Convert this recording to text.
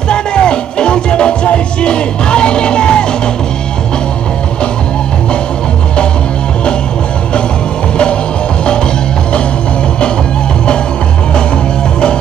Chcemy! Ludzie mądrzejsi! Ale nie my!